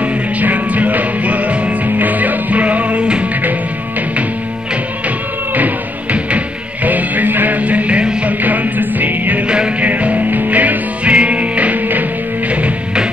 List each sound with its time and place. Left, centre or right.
0.0 s music: right
6.1 s music: right
8.3 s music: right